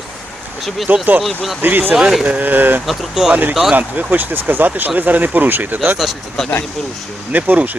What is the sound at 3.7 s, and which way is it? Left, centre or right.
Speech, right.